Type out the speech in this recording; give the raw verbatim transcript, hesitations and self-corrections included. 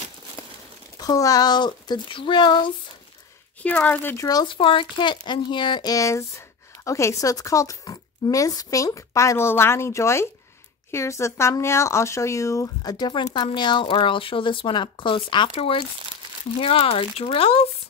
Pull out the drills. Here are the drills for our kit, and here is, okay, so it's called Miz Fink by Leilani Joy. Here's the thumbnail. I'll show you a different thumbnail, or I'll show this one up close afterwards. And here are our drills.